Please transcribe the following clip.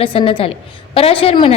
प्रसन्न झाले. पराशर म्हणाले.